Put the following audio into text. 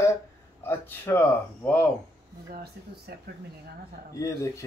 है। अच्छा वाह, बाजार से तो सेपरेट मिलेगा ना सारा। ये देखिए।